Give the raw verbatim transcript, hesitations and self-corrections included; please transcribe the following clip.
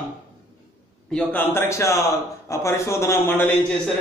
ఈ యొక్క అంతరిక్ష పరిశోధన మండలి ఏం చేశారు?